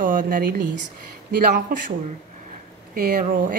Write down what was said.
Na-release. Hindi lang ako sure. Pero,